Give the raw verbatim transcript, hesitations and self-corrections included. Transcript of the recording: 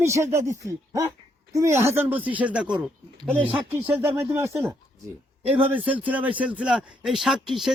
সেজদা দিচ্ছি, হ্যাঁ, তুমি হাসান বসরি সেজদা করো, তাহলে সাক্ষী সেজদার মাধ্যমে আসছে না? জি। এইভাবে সেলসিলা বাই সেলসিলা এই সাক্ষী।